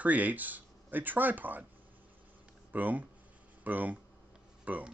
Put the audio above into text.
Creates a tripod. Boom, boom, boom.